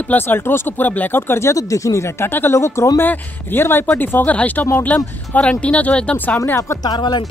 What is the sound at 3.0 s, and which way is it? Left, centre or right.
Speech, left.